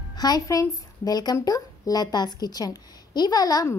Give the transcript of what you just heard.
Hi friends, welcome to Latha's kitchen. ఇవాళ